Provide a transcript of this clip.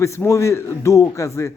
Письмові докази.